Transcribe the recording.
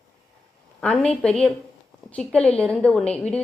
அன்னை பெரிய சிக்கலிலிருந்து உன்னை.